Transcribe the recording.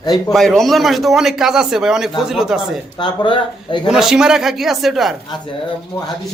ভাই রমজান মাসে তো অনেক কাজ আছে ভাই, অনেক ফজিলত আছে। তারপরে কোনো সীমারেখা কি আছে এটার? আছে, হাদিস।